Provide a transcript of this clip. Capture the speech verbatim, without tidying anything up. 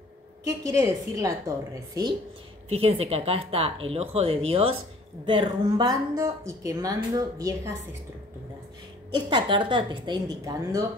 ¿Qué quiere decir la torre? ¿Sí? Fíjense que acá está el ojo de Dios derrumbando y quemando viejas estructuras. Esta carta te está indicando